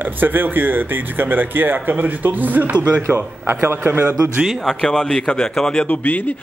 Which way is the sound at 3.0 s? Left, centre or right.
Right.